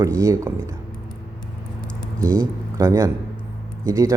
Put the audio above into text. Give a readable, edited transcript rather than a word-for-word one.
2일 겁니다. 2. 그러면 1이라.